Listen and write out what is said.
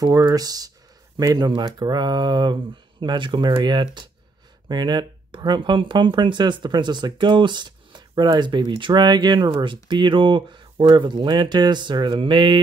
Force, Maiden of Makara, Magical Marionette, Pum Princess, the Princess the Ghost, Red Eyes Baby Dragon, Reverse Beetle, Warrior of Atlantis, or the Maid.